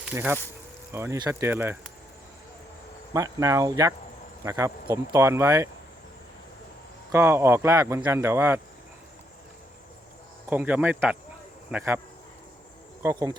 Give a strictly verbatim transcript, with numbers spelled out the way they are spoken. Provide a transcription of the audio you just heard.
นี่ครับอ๋อนี่ชัดเจนเลย มะนาวยักษ์นะครับ ผมตอนไว้ ก็ออกรากเหมือนกันแต่ว่า คงจะไม่ตัดนะครับ ก็คง